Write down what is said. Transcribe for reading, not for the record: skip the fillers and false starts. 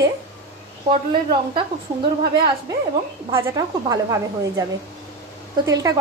পটলের রঙটা খুব সুন্দরভাবে আসবে এবং ভাজাটাও খুব ভালোভাবে হয়ে যাবে। তো তেলটা